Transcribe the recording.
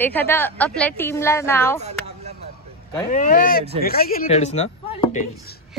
एखादा आपल्या टीमला नाव. काय हेड्स ना टेल्स.